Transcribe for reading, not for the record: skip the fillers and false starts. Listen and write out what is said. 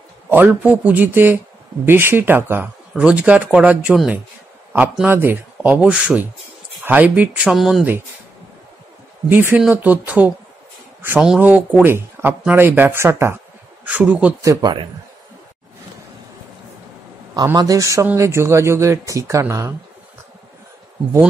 অল্প পুঁজিতে বেশি টাকা রোজগার করার জন্যে আপনাদের অবশ্যই হাইব্রিড সম্বন্ধে বিভিন্ন তথ্য সংগ্রহ করে আপনারা এই ব্যবসাটা শুরু করতে পারেন। আমাদের সঙ্গে যোগাযোগের ঠিকানা।